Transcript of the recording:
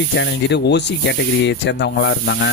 சேலஞ்சரு ஓசி கேட்டகரியை சேர்ந்தவங்களா இருந்தாங்க.